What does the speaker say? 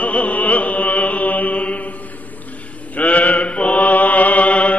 Και